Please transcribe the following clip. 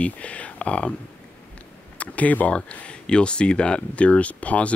KBar, you'll see that there's